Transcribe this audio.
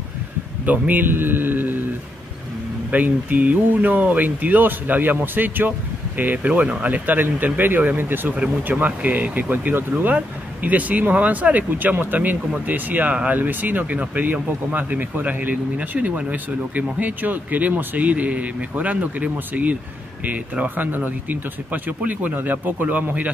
2021, 22 la habíamos hecho, pero bueno, al estar en la intemperie obviamente sufre mucho más que cualquier otro lugar y decidimos avanzar. Escuchamos también, como te decía, al vecino que nos pedía un poco más de mejoras en la iluminación y bueno, eso es lo que hemos hecho. Queremos seguir mejorando, queremos seguir trabajando en los distintos espacios públicos. Bueno, de a poco lo vamos a ir